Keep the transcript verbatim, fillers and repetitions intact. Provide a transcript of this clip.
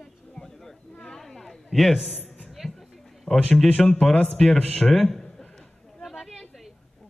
Jest. osiemdziesiąt po raz pierwszy.